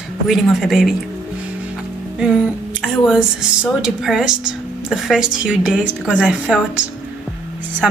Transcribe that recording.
Weaning of a baby. I was so depressed the first few days because I felt